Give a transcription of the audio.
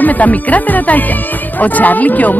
Με τα μικρά τερατάκια. Ο Τσάρλι και ο